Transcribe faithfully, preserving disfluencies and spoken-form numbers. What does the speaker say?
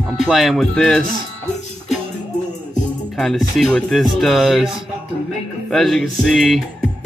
I'm playing with this, kind of see what this does. But as you can see,